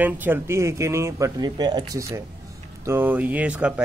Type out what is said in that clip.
Train चलती है कि नहीं पटरी पे अच्छे से। तो ये इसका।